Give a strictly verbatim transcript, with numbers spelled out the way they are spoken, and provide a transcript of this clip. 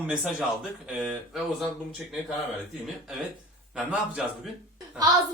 Mesaj aldık ee, ve o zaman bunu çekmeye karar verdik, değil mi? Evet. Yani ne yapacağız bugün? Ağzım.